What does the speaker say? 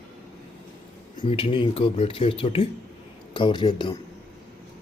వీటిని ఇంకో bread slice తోటి కవర్ చేద్దాం.